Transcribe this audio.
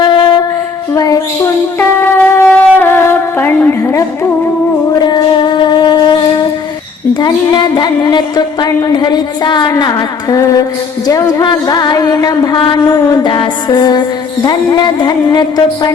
वैकुंठ पंढरपूर. धन्य धन्य तो पंढरीचा नाथ, जेव्हा गाईन भानुदास. धन्य धन्य तो.